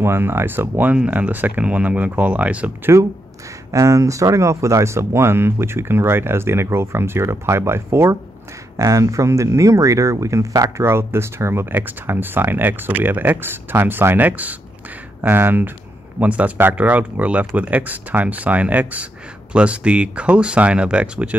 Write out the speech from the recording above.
One I sub 1, and the second one I'm going to call I sub 2. And starting off with I sub 1, which we can write as the integral from 0 to pi by 4. And from the numerator, we can factor out this term of x times sine x. So we have x times sine x, and once that's factored out, we're left with x times sine x plus the cosine of x, which